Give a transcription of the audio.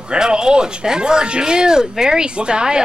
Grandma, oh, it's That's gorgeous. Cute. Very stylish.